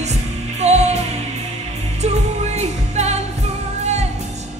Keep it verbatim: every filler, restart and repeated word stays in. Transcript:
Born to weep and fret.